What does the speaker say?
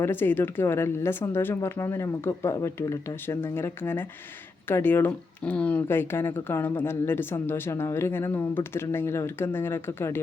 ചെയ്ത് കൊടുക്കുക. ഓരെല്ലാം സന്തോഷം പറഞ്ഞൊന്നും നമുക്ക് പറ്റൂല കേട്ടോ. പക്ഷെ എന്തെങ്കിലുമൊക്കെ ഇങ്ങനെ കടികളും കഴിക്കാനൊക്കെ കാണുമ്പോൾ നല്ലൊരു സന്തോഷമാണ്. അവരിങ്ങനെ നോമ്പെടുത്തിട്ടുണ്ടെങ്കിൽ അവർക്ക് എന്തെങ്കിലുമൊക്കെ കടി.